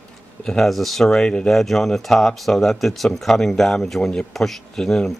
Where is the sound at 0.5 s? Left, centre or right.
Centre.